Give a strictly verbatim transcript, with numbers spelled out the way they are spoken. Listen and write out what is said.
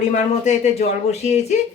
পরিমাণ মতো এতে জল বসিয়েছি।